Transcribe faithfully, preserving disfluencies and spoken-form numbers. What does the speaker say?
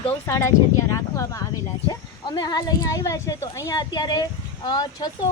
ગૌશાળા છે ત્યાં રાખવામાં આવેલા છે. અમે હાલ અહીંયા આવ્યા છે તો અહીંયા અત્યારે છસો.